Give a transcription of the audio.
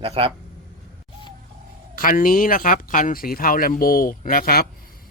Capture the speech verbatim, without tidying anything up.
นะครับ คันนี้นะครับ คันสีเทาแลมโบนะครับ